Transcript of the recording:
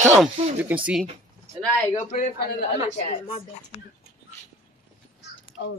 Come, you can see. And I go put it in front of the other cats. Oh.